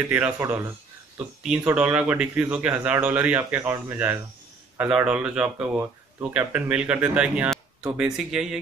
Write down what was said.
$1300, तो $300 आपका डिक्रीज होकर $1000 ही आपके अकाउंट में जाएगा, $1000 जो आपका वो है। तो कैप्टन मेल कर देता है कि हाँ। तो बेसिक यही है।